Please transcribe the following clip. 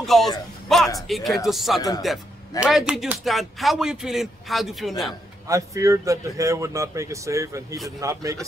Goals, but it came to sudden death. Where did you stand? How were you feeling? How do you feel now? I feared that De Gea would not make a save, and he did not make a